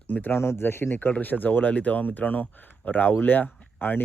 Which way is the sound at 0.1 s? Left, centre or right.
Left.